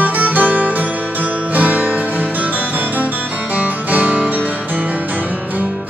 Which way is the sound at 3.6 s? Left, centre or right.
Right.